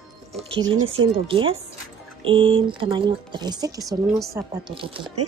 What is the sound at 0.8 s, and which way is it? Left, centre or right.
Speech, centre.